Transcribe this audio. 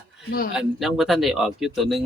บ่ อันยังบ่ทันได้ออกอยู่ตัวหนึ่ง